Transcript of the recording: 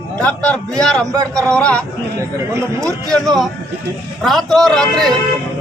Doctor BR Ambedkar ಅವರ ಒಂದು ಮೂರ್ತಿಯನ್ನು ರಾತ್ರೋರಾತ್ರಿ.